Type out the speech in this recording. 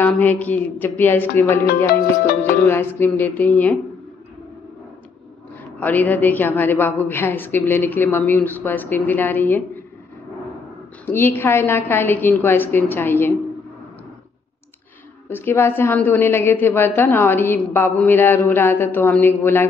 काम है कि जब भी आइसक्रीम वाले भैया आएंगे तो ज़रूर आइसक्रीम लेते ही हैं। और इधर देखिए हमारे बाबू भी आइसक्रीम लेने के लिए, मम्मी उसको आइसक्रीम दिला रही है। ये खाए ना खाए लेकिन इनको आइसक्रीम चाहिए। उसके बाद से हम धोने लगे थे बर्तन और ये बाबू मेरा रो रहा था तो हमने बोला।